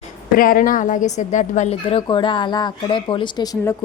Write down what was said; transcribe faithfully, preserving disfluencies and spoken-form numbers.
ప్రేరణ అలాగే సిద్ధార్థ్ వాళ్ళిద్దరూ కూడా అలా అక్కడే పోలీస్ స్టేషన్లో.